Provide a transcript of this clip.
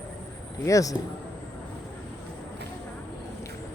ঠিক আছে।